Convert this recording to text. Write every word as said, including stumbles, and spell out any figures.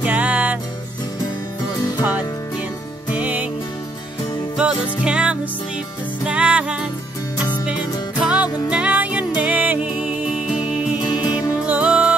Skies, for the heartache and the pain, and for those countless sleepless nights I spent calling out your name, Lord.